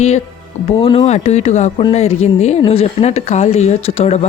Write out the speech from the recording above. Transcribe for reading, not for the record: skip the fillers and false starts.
ఈ బోను అటు ఇటు కాకుండా ఎరిగింది. నువ్వు చెప్పినట్టు కాలు తీయొచ్చు తోడబా.